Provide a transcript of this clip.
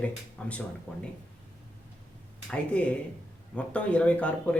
అంశం అనుకోండి. అయితే మొత్తం 20 కార్పొరేషన్.